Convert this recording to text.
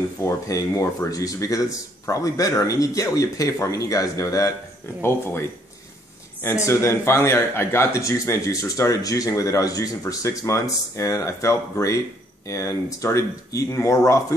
For paying more for a juicer because it's probably better. I mean, you get what you pay for. I mean, you guys know that, hopefully. And so then finally I got the Juiceman juicer, started juicing with it. I was juicing for 6 months and I felt great and started eating more raw food.